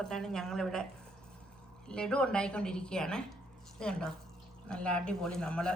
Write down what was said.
അതാണ് ഞങ്ങളിവിടെ ലഡു ഉണ്ടായിക്കൊണ്ടിരിക്കുകയാണ്. ഇത് കണ്ടോ, നല്ല അടിപൊളി. നമ്മൾ